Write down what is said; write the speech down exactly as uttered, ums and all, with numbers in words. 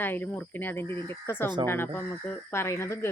Tile മുറിക്കണേ അതിന്റെ ഇതിന്റെ ഒക്കെ സൗണ്ടാണ്. അപ്പോൾ നമുക്ക് പറയണതും.